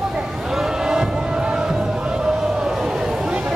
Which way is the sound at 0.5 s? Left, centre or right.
Centre.